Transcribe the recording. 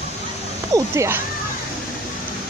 O dear.